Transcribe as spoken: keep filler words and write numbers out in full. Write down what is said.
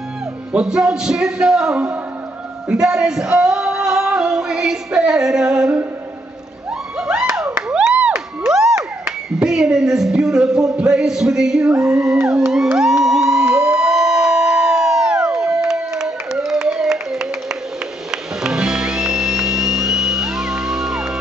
Well, don't you know that it's always better being in this beautiful place with you? Yeah.